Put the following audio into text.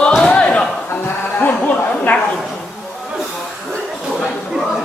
ยเนาะ พูดพูดมันหนักอยู่